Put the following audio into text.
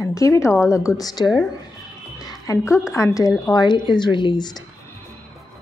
And give it all a good stir and cook until oil is released.